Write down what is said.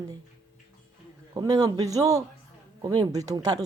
꼬맹아 물 줘? 꼬맹이 물통 따로.